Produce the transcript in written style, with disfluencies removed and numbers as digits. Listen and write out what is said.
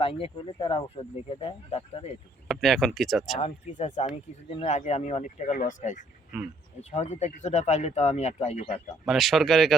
ভাঙিয়ে করলে তারা ওষুধ লিখে দেয় ডাক্তার, এটুকু। আপনি এখন কি চাচ্ছেন? এখন কি চাচ্ছি, আমি কিছুদিন আগে আমি অনেক টাকা লস খাইছি। এই সহযোগিতা কিছুটা পাইলে তো আমি একটু এগিয়ে পারতাম। মানে সরকারের।